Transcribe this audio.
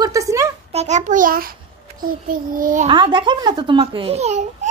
করতেছি না? দেখাবো না তো তোমাকে।